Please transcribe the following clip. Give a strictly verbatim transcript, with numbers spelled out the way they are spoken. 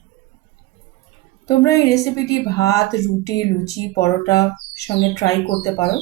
তোমরা এই রেসিপিটি ভাত, রুটি, লুচি, পরোটা সঙ্গে ট্রাই করতে পারো।